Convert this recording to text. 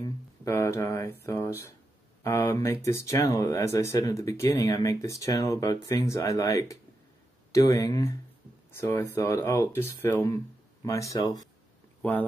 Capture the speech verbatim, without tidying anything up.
But I thought I'll make this channel, as I said in the beginning, I make this channel about things I like doing. So I thought I'll just film myself while